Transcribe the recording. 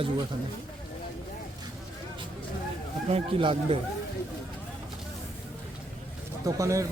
এখানে আপনার কি লাগবে? দোকানের।